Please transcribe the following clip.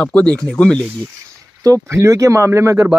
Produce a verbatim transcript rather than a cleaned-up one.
आपको देखने को मिलेगी। तो फ्लू के मामले में अगर बात।